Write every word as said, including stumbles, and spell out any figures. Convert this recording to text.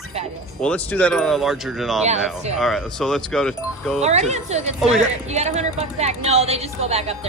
Fabulous. Well, let's do that on a larger denom now. Yeah, let's do it. All right, so let's go to go up to. Already up to a good start. Oh, we got, You got a hundred bucks back. No, they just go back up there.